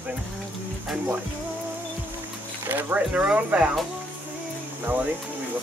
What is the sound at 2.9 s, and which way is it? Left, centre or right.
Speech, right.